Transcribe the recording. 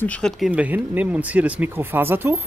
Schritt gehen wir hin, nehmen uns hier das Mikrofasertuch.